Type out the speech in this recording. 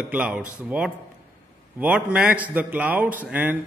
Clouds. What makes the clouds and